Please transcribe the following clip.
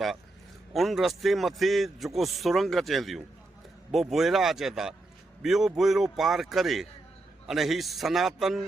उन रस्ते मथे जेको सुरंग अचे थियूं, ॿ बोइरा अचे था, ॿियो बोइरो पार करे अने ही सनातन।